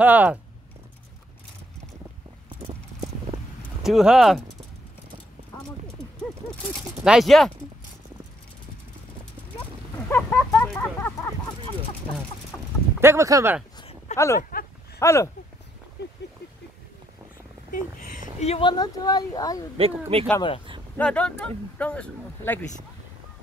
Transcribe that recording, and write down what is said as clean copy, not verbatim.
Hard. Too hard. I'm okay. Nice, yeah? Take my camera. Hello. Hello. You wanna try? Make camera. No, don't like this.